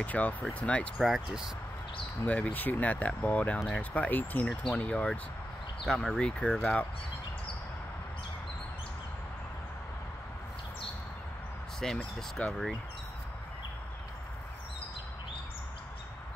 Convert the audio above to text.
Y'all, for tonight's practice, I'm going to be shooting at that ball down there. It's about 18 or 20 yards. Got my recurve out. Samick Discovery.